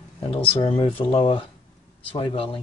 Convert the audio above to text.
And also remove the lower sway bar link.